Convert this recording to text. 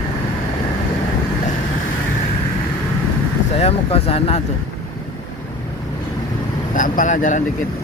Saya mau ke sana tuh. Tak apalah, jalan dikit.